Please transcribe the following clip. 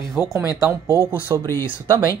Vou comentar um pouco sobre isso também.